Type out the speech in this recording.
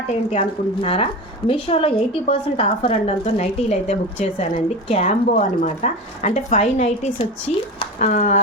ఏంటి అనుకుంటున్నారా? మీషోలో 80% ఆఫర్ అనడంతో నైటీలు అయితే బుక్ చేశానండి. క్యాంబో అనమాట. అంటే 5 నైటీస్ వచ్చి